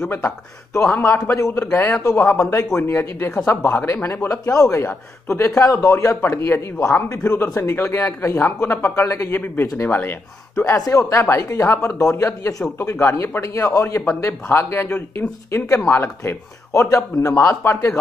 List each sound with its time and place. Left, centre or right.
0.9 s a man's voice: left
10.9 s a man's voice: left